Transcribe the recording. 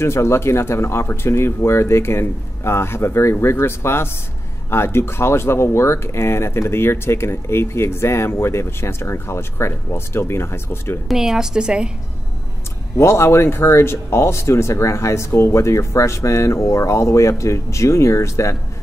Students are lucky enough to have an opportunity where they can have a very rigorous class, do college level work, and at the end of the year take an AP exam where they have a chance to earn college credit while still being a high school student. Anything else to say? Well, I would encourage all students at Grant High School, whether you're freshmen or all the way up to juniors, that